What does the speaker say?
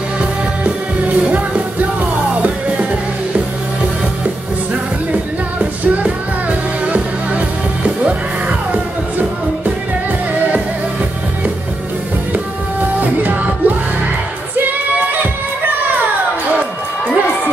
On the door, baby. It's not a little sugar. Oh, baby.